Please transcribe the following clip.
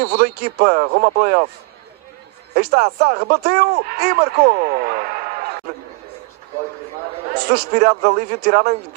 Da equipa rumo ao playoff. Aí está, Sarr bateu e marcou. Suspirado de alívio, tiraram.